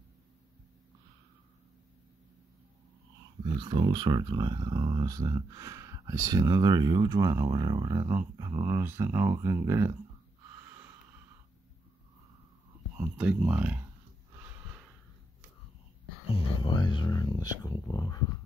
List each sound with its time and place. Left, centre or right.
3.4 s speech: centre
12.9 s speech: centre
14.4 s snort: centre
16.3 s speech: left